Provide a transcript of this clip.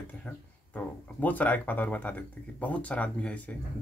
हैं। तो बहुत सारा एक बात और बता देते हैं कि बहुत सारा आदमी है ऐसे।